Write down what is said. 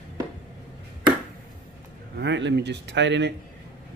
All right, let me just tighten it.